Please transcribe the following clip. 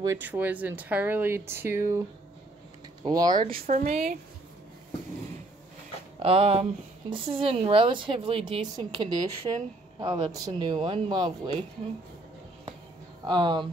Which was entirely too large for me. This is in relatively decent condition. Oh, that's a new one. Lovely.